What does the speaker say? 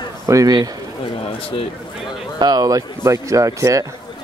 What do you mean? Like Ohio State. Oh, like kit?